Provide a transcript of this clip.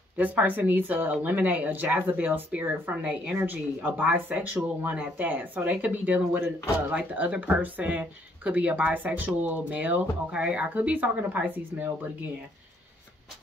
This person needs to eliminate a Jezebel spirit from their energy, a bisexual one at that. So they could be dealing with, like the other person could be a bisexual male, okay? I could be talking to Pisces male, but again,